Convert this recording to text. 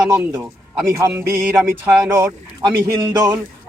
আনন্দ। আমি হাম্বির, আমি ছায়ানট, আমি হিন্দোল।